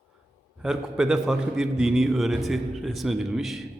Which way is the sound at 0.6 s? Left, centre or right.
Centre.